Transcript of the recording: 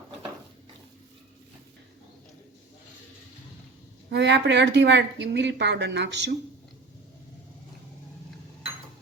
હવે આપણે અડધી વાટકી મિલ્ક પાવડર નાખશું.